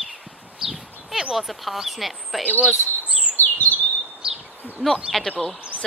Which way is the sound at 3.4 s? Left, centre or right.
Left.